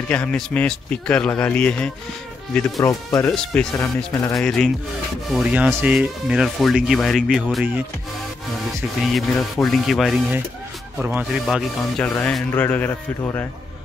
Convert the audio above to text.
क्या हमने इसमें स्पीकर लगा लिए हैं with proper spacer, हमने इसमें लगाई रिंग, और यहाँ से मिरर फोल्डिंग की वायरिंग भी हो रही है। आप देख सकते हैं ये मिरर फोल्डिंग की वायरिंग है और वहाँ से भी बाकी काम चल रहा है, एंड्रॉयड वगैरह फिट हो रहा है।